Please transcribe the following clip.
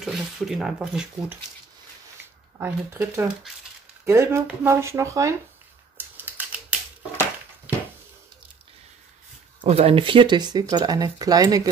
Und das tut ihnen einfach nicht gut. Eine dritte gelbe mache ich noch rein. Oder eine vierte, ich sehe gerade eine kleine.